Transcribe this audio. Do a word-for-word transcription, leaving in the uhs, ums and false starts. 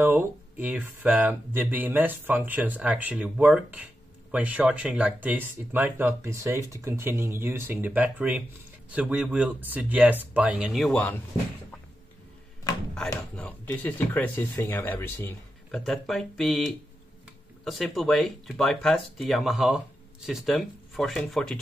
Know if um, the B M S functions actually work when charging like this. It might not be safe to continue using the battery, so we will suggest buying a new one. I don't know. This is the craziest thing I've ever seen. But that might be a simple way to bypass the Yamaha system, forcing forty-two.